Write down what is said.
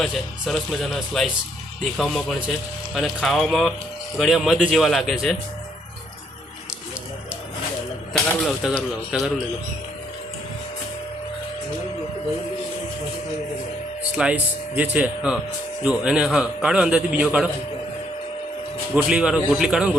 છે. સરસ મજાના સ્લાઇસ દેખાવમાં પણ છે અને ખાવામાં ગળ્યા મધ જેવા લાગે છે. તગારું લાવો, તગારું લાવો, તગારું લઈ લો. સ્લાઇસ જે છે, હા, જો એને, હા, કાઢો અંદરથી, બીજો કાઢો, ગોટલી વાળો, ગોટલી કાઢો ને.